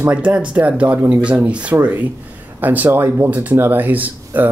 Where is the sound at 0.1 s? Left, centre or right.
Centre.